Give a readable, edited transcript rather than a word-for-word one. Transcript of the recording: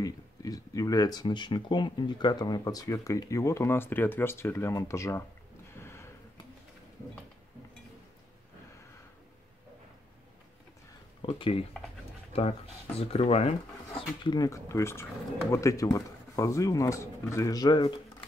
Является ночником, индикаторной подсветкой. И вот у нас три отверстия для монтажа. Окей. Так, закрываем светильник. То есть вот эти вот пазы у нас заезжают.